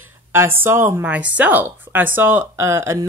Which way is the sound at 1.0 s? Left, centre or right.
Centre.